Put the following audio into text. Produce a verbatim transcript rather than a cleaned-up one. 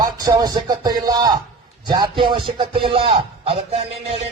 ಪಕ್ಷ ಅವಶ್ಯಕತೆ ಇಲ್ಲ, ಜಾತಿ ಅವಶ್ಯಕತೆ ಇಲ್ಲ. ಅದಕ್ಕ ನಿನ್ನೆ.